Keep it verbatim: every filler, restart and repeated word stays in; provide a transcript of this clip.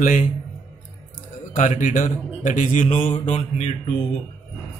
Play card reader, that is, you know, don't need to.